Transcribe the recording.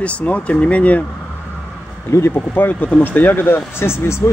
Но, тем не менее, люди покупают, потому что ягода все свои свойства.